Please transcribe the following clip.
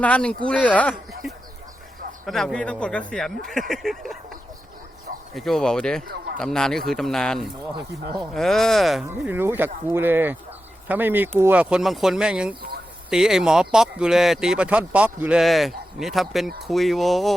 นานอย่างกูเลยเหรอ ระดับพี่ต้องปลดเกษียณ ไอ้โจ้บอกว่าเด้ตำนานก็คือตำนาน โมขี้โม เออ ไม่รู้จักกูเลย ถ้าไม่มีกูอะคนบางคนแม่งยังตีไอ้หมอป๊อกอยู่เลย ตีปลาช่อนป๊อกอยู่เลย นี่ถ้าเป็นคุยโว